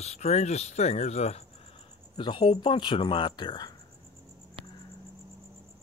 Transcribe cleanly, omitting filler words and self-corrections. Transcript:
Strangest thing, there's a whole bunch of them out there.